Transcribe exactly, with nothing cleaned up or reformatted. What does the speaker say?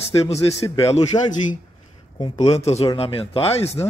Temos esse belo jardim com plantas ornamentais, né?